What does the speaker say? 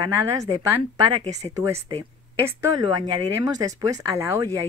Rebanadas de pan para que se tueste. Esto lo añadiremos después a la olla.